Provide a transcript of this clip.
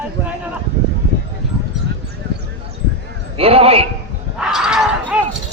20.